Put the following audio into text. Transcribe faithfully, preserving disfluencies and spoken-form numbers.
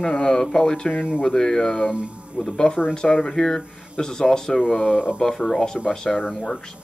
Uh, Polytune with a um, with a buffer inside of it here. This is also a, a buffer also by Saturn Works.